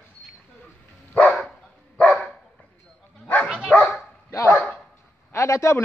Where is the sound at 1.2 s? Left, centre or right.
Centre.